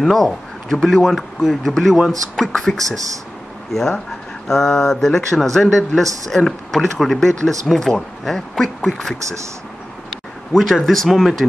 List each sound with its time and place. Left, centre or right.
0.0 s a man's voice: centre
4.5 s speech: centre
10.6 s speech: centre